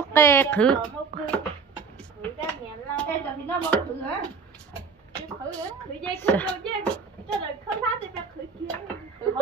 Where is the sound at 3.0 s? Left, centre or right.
Centre.